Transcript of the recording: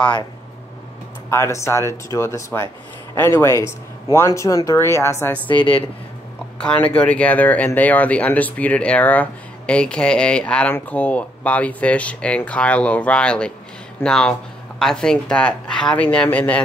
I decided to do it this way. Anyways, 1, 2, and 3, as I stated, kind of go together, and they are the Undisputed Era, aka Adam Cole, Bobby Fish, and Kyle O'Reilly. Now, I think that having them in the